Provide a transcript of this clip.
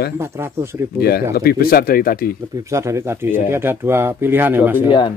400.000 rupiah. Lebih besar dari tadi. Lebih besar dari tadi. Jadi ada dua pilihan ya Mas. Pilihan.